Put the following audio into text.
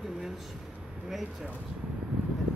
Mens meetelt.